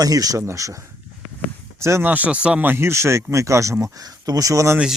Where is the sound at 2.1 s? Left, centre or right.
Centre; by 4.8 s right.